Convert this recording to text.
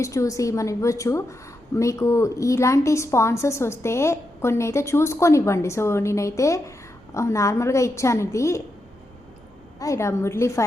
చూసి మనం ఇవ్వచ్చు. మీకు ఇలాంటి స్పాన్సర్స్ వస్తే కొన్ని అయితే చూసుకొని ఇవ్వండి. సో నేనైతే నార్మల్గా ఇచ్చాను ఇది. ఇలా మురళీ.